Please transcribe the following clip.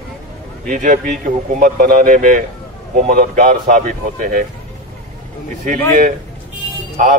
BJP की हुकूमत बनाने में वो मददगार साबित होते हैं। इसीलिए आप।